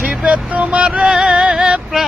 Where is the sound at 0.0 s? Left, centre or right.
Right.